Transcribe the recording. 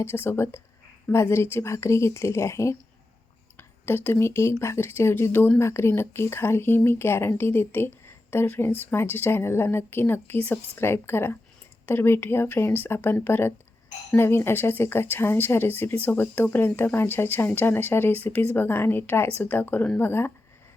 याच्यासोबत बाजरीची भाकरी घेतलेली आहे. तर तुम्ही एक भाकरीच्या ऐवजी दोन भाकरी नक्की खाल, ही मी गॅरंटी देते. तर फ्रेंड्स, माझ्या चॅनलला नक्की नक्की सबस्क्राईब करा. तर भेटूया फ्रेंड्स आपण परत नवीन अशाच एका छानशा रेसिपीसोबत. तोपर्यंत माझ्या छान छान अशा रेसिपीज बघा आणि ट्रायसुद्धा करून बघा.